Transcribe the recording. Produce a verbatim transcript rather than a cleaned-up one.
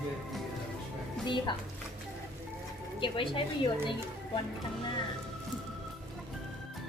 ดีค่ะ เก็บไว้ใช้ประโยชน์ในวันข้างหน้า